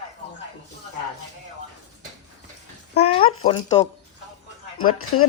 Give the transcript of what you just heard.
ป๊าดฝนตก เบิดคืน